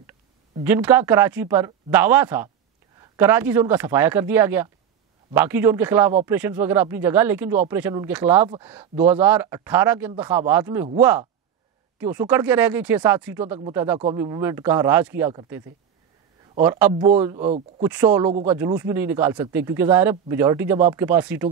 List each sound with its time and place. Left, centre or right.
0.7 s speech: centre
16.6 s speech: centre
16.9 s speech: centre